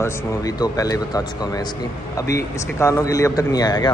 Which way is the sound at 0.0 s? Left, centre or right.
Centre.